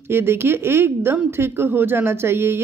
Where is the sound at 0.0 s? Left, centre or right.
Right.